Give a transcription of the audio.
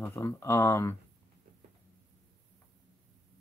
Of them.